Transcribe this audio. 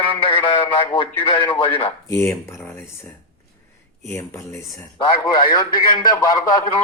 అక్కడ నాకు వచ్చి రాజున భజన. ఏం పర్వాలేదు సార్, ఏం పర్లేదు సార్. నాకు అయోధ్య కంటే భరతాశ్రమం.